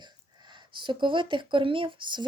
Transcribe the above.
Соковитих кормів.